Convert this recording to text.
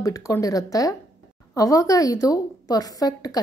ಬಿಟ್ಕೊಂಡಿರುತ್ತೆ. ಅವಾಗ ಇದು ಪರ್ಫೆಕ್ಟ್.